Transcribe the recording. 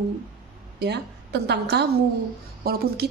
ya, tentang kamu, walaupun kita.